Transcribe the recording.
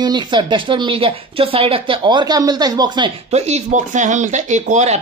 Unique सा duster मिल गया, जो साइड रखते हैं। और क्या मिलता है इस बॉक्स में, तो इस बॉक्स में हमें मिलता है एक और।